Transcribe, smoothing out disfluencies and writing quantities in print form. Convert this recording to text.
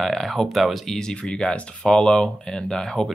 I hope that was easy for you guys to follow, and I hope it